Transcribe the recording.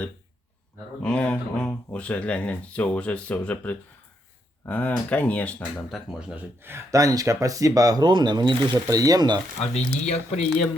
Народний контроль. Уже, глянь, глянь, все, уже, все, уже. А, конечно, да, так можна жити. Танечка, спасибо огромное, мені дуже приємно. А мені як приємно.